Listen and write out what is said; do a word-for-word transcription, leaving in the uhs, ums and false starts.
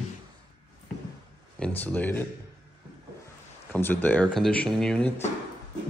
Insulated. Comes with the air conditioning unit.